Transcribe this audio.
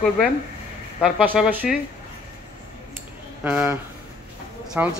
করবেন। তার পাশাপাশি সাউন্ড।